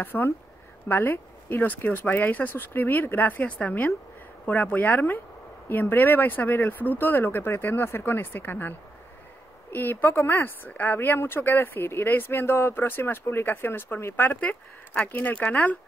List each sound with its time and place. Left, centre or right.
0.0 s speech: left
3.4 s a woman's voice: centre